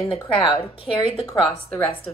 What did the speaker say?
In the crowd carried the cross the rest of